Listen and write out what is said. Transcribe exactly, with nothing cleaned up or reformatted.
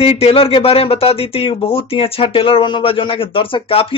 Trailer के बारे में बता दी तो बहुत ही अच्छा ट्रेलर बनल बा, जोना के दर्शक काफी।